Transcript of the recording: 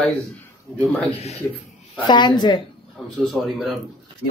Guys, जो Maggi के fans है, I am so sorry, मेरा।